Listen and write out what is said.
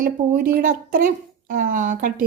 പൂരിയുടെ അത്രയും കട്ടി.